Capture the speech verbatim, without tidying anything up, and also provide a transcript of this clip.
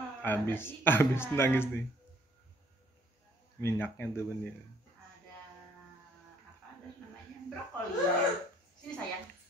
Habis, habis nangis nih. Minyaknya tuh bener. Ada apa ada namanya? Brokoli. Sini sayang.